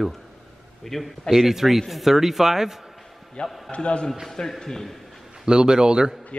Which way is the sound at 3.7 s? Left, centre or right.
Left.